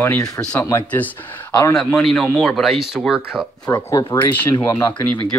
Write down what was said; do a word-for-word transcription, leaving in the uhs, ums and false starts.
Money for something like this. I don't have money no more, but I used to work for a corporation who I'm not gonna even give.